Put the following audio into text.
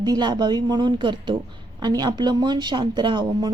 लाभावी म्हणून करतो आणि आपलं मन शांत राहावं म्हणून.